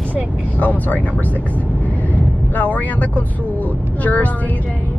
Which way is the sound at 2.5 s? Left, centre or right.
Left.